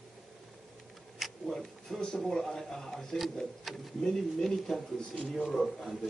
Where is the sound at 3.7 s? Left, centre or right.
Centre.